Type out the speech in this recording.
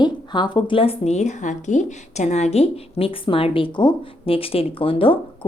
Half glass ನೀರು ಹಾಕಿ ಚೆನ್ನಾಗಿ mix ಮಾಡಬೇಕು. ನೆಕ್ಸ್ಟ್ ಇದಕ್ಕೊಂದು.